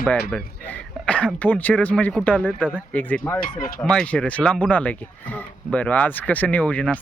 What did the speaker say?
बर बर. फोंडशिरस म्हणजे कुठं आलं दादा एक्झॅक्ट? माळशिरस. लांबून आलाय की. बरं, आज कसं नियोजन?